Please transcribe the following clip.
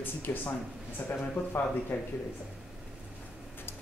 Petit que 5. Mais ça ne permet pas de faire des calculs exacts.